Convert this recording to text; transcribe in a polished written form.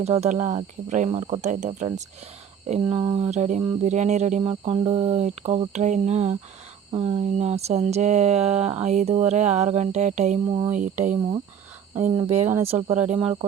ಇರೋದೆಲ್ಲ ಹಾಕಿ ಫ್ರೈ ಮಾಡ್ಕೊತಾ ಇದ್ದೆ ಫ್ರೆಂಡ್ಸ್. ಇನ್ನು ಬಿರಿಯಾನಿ ರೆಡಿ ಮಾಡಿಕೊಂಡು ಇಟ್ಕೊಬಿಟ್ರೆ ಇನ್ನು ಸಂಜೆ 5:30 6 ಗಂಟೆ ಟೈಮು ಈ ಟೈಮು. ಇನ್ನು ಬೇಗನೆ ಸ್ವಲ್ಪ ರೆಡಿ ಮಾಡ್ಕೊಂಡು.